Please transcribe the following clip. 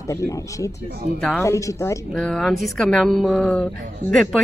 Bine a ieșit. Da. Felicitări! Am zis că mi-am depășit.